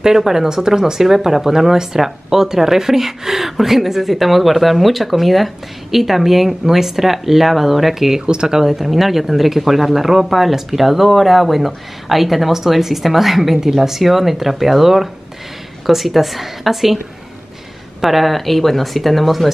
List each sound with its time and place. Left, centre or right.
0.0 s speech: centre
18.0 s speech: centre